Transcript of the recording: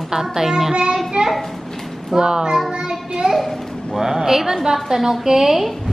Tatay niya. Wow. Wow. Even wachten, oké?